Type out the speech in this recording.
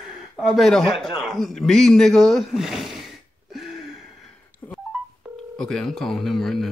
I made a me nigga. Okay, I'm calling him right now.